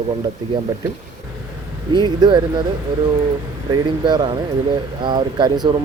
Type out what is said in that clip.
കൊണ്ടെത്തിക്കാൻ പറ്റും. ഇത് വരുന്നത് ഒരു ബ്രീഡിംഗ് പെയറാണ്. ഇതിൽ ആ ഒരു കരിസുറുമ.